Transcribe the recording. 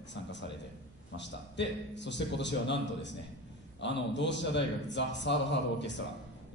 参加されてました。で、そして今年はなんとですね、同志社大学ザ・サードハードオーケストラ。